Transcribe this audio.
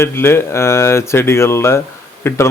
റേറ്റിൽ ചെടികളുടെ കിട്ടണ.